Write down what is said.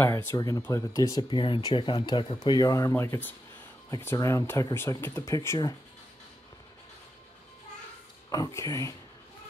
Alright, so we're gonna play the disappearing trick on Tucker. Put your arm like it's around Tucker so I can get the picture. Okay.